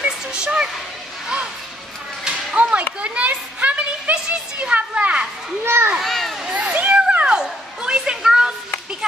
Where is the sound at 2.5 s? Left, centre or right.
Right.